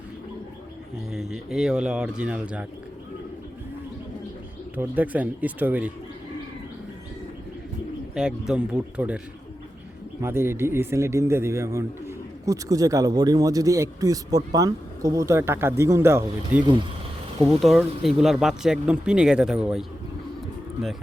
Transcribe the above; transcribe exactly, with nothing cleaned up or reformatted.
এই যে, এই হলো অরিজিনাল জাক। ঠোঁট দেখছেন স্ট্রবেরি, একদম বুট ঠোঁটের। মাদি রিসেন্টলি ডিম দিয়ে দিবে। এখন কুচকুচে কালো বডির মধ্যে যদি একটু স্পট পান, কবুতরের টাকা দ্বিগুণ দেওয়া হবে, দ্বিগুণ। কবুতর এইগুলার বাচ্চা একদম পিনে গাইতে থাকবে ভাই, দেখেন।